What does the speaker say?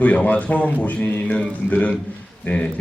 영화 처음 보시는 분들은 네,